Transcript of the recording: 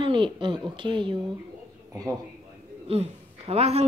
ทางนี้ เออ โอเคอยู่ โอ้โห ระวังทาง